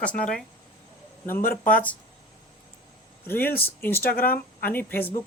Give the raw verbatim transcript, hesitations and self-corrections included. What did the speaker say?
असणार आहे. नंबर पाच, रील्स इंस्टाग्राम आणि फेसबुक.